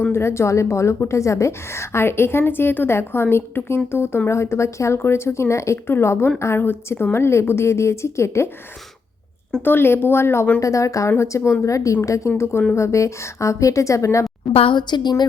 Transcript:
বন্ধুরা জলে বলক উঠে যাবে। আর এখানে যেহেতু দেখো আমি একটু কিন্তু তোমরা হয়তো বা খেয়াল করেছো কি না, একটু লবণ আর হচ্ছে তোমার লেবু দিয়ে দিয়েছি কেটে। তো লেবু আর লবণটা দেওয়ার কারণ হচ্ছে বন্ধুরা ডিমটা কিন্তু কোনোভাবে ফেটে যাবে না বা হচ্ছে ডিমের।